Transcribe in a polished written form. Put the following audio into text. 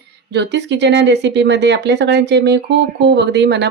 ज्योतिष kitchen and रेसिपीमध्ये आपल्या सगळ्यांचे मी खूप खूप अगदी मना.